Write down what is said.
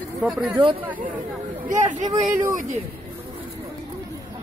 Кто придет? Вежливые люди.